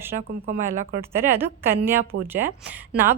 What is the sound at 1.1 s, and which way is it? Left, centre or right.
A woman's voice, centre.